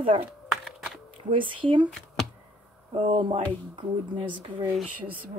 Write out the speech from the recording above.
With him. Oh my goodness gracious.